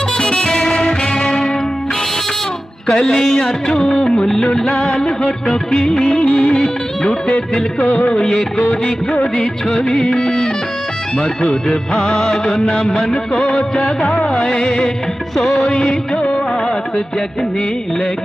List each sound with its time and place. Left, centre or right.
0.2 s music: centre
2.9 s music of bollywood: centre
4.4 s music of bollywood: centre
6.2 s music: centre
8.0 s music of bollywood: centre
14.0 s music: centre
14.4 s music of bollywood: centre
15.3 s music of bollywood: centre
15.7 s music of bollywood: centre